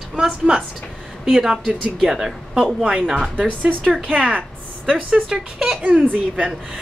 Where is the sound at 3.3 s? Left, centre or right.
Right.